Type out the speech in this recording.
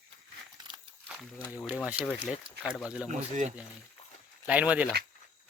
बघा, एवढे मासे भेटलेत. काढ बाजूला, मोजूया. लाईनमध्ये लाव.